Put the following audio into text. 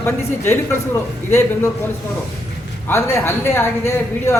ಬಂಧಿಸಿ ಜೈಲಿಗೆ ಕಳಿಸಿದ್ರು ಇದೇ ಬೆಂಗಳೂರು ಪೊಲೀಸ್ನವರು. ಆದರೆ ಹಲ್ಲೆ ಆಗಿದೆ, ವಿಡಿಯೋ.